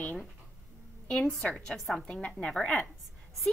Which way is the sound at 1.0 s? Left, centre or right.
Centre.